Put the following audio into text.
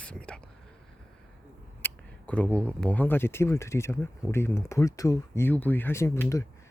습니다. 그리고 뭐 한 가지 팁을 드리자면, 우리 뭐 볼트 EUV 하신 분들.